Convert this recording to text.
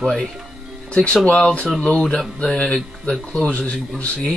Way. It takes a while to load up the clothes, as you can see.